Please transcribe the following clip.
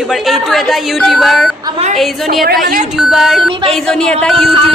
এইটো এটা ইউটিউবাৰ, এইজনী এটা ইউটিউবাৰ, এইজনী এটা।